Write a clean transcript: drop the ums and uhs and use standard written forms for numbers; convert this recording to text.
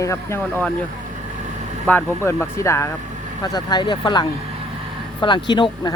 ครับยังอ่อนๆอยู่ บ้านผมเอิ้นบักซีดาครับ ภาษาไทยเรียกฝรั่ง ฝรั่งขี้นกนะ